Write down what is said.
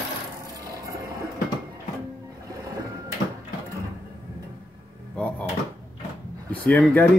Uh-oh. You see him, Getty?